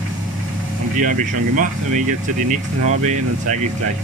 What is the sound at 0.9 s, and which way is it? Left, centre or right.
Speech, right.